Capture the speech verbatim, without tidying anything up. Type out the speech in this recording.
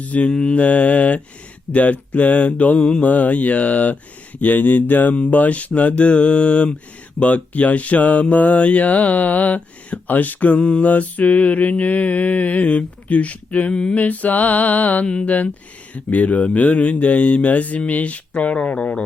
Hüzünle, dertle dolmaya. Yeniden başladım bak yaşamaya. Aşkınla sürünüp düştüm mü sandın? Bir ömür değmezmiş.